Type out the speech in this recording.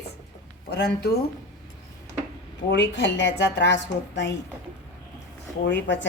परंतु पोळी खाल्ल्याचा त्रास होत नाही. पोळी पचायला.